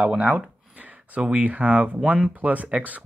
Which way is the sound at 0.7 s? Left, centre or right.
Right.